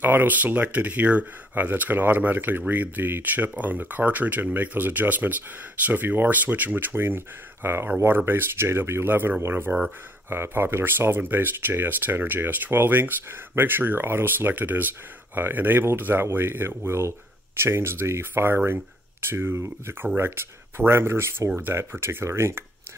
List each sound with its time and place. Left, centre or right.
0.0 s speech: right
21.5 s speech: right